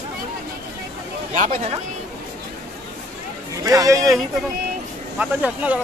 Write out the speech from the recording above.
यहाँ पे थे ना? ये यहीं पे था। माता जी हटना जरा।